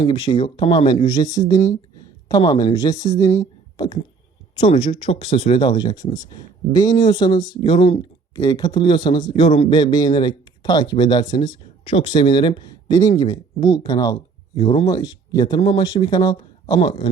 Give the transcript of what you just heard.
Bir şey yok. Tamamen ücretsiz deneyin. Tamamen ücretsiz deneyin. Bakın, sonucu çok kısa sürede alacaksınız. Beğeniyorsanız yorum, katılıyorsanız yorum ve beğenerek takip ederseniz çok sevinirim. Dediğim gibi bu kanal yorum yatırım amaçlı bir kanal ama